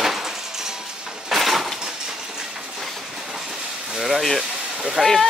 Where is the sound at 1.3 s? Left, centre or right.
Centre.